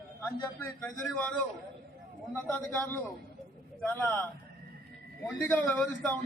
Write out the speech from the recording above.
అని చెప్పి ట్రెజరీ వారు ఉన్నతాధికారులు చాలా మొండిగా వ్యవహరిస్తూ.